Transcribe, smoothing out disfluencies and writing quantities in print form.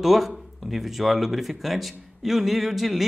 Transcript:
O nível de óleo lubrificante e o nível de